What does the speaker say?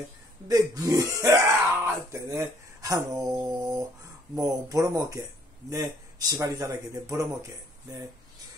で、ぐわーってね、もうボロ儲け、ね、縛りだらけでボロ儲け、ね。